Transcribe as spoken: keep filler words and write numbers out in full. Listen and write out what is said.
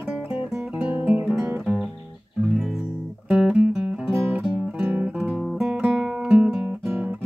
(no speech)